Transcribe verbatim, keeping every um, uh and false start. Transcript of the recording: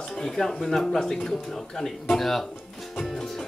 He can't win that plastic cup now, can he? No.